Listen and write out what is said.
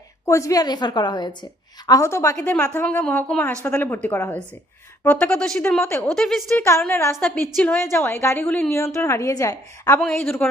Cooch Behar refer করা হয়েছে। আহত বাকিদের মাথাভাঙ্গা মহকুমা হাসপাতালে ভর্তি করা হয়েছে। প্রত্যক্ষদর্শীদের মতে, অতিবৃষ্টির কারণে রাস্তা পিচ্ছিল হয়ে যাওয়ায় গাড়িগুলির নিয়ন্ত্রণ হারিয়ে যায় এবং এই দুর্ঘটনা।